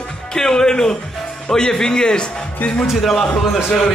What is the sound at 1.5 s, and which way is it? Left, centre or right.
Speech, left.